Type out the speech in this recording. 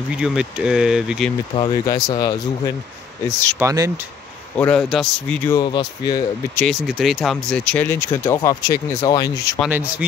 Video mit, wir gehen mit Pavel Geister suchen, ist spannend. Oder das Video, was wir mit Jason gedreht haben, diese Challenge, könnt ihr auch abchecken, ist auch ein spannendes Video.